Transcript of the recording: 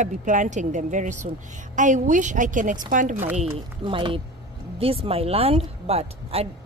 Be planting them very soon. I wish I can expand my land, but I